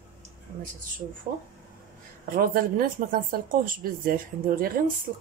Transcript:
كما تشوفوا الروز البنات ما كنسلقوهش بزاف، كنديروا ليه غير نص.